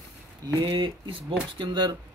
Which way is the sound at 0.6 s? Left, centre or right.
Right.